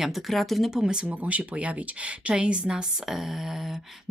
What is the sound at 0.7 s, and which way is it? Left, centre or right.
Speech, centre.